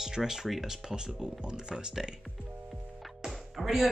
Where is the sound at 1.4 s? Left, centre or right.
Right.